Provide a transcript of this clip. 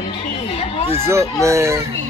It's up, man.